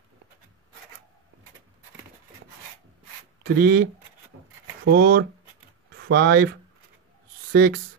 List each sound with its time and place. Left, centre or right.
3.4 s speech: right
4.9 s speech: right
7.5 s speech: right